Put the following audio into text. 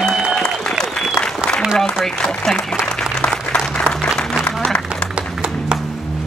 We're all grateful. Thank you. All right.